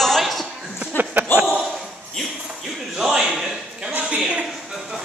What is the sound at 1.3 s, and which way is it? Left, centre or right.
Basketball bounce, left.